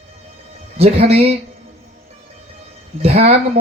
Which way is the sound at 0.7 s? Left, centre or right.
Right.